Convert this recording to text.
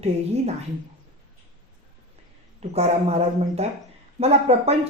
कुठेही नाही. तुकाराम महाराज म्हणतात, मला प्रपंच.